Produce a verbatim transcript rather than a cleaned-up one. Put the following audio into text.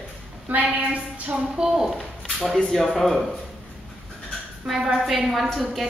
My name's Chompoo. What is your problem? My boyfriend want to get.